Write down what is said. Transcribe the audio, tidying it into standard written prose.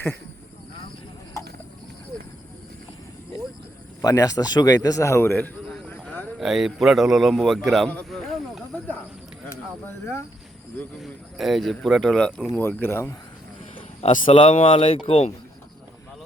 পানি আস্তে আস্তে শুকাইতেছে হাওরের। এই পুরাটা হলো লম্বুবাগ গ্রাম। এই যে পুরাটা হলো লম্বুবাগ গ্রাম। আসসালামু আলাইকুম।